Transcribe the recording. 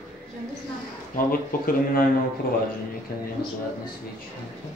Я не знаю. Мабуть, по кримінальному провадженню, яке на нього заведено слідчо.